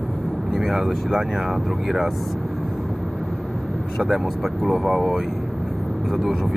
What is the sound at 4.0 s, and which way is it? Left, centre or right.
Speech, centre.